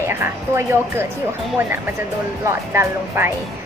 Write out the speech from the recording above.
อะค่ะ ตัวโยเกิร์ตที่อยู่ข้างบนอะมันจะโดนหลอดดันลงไป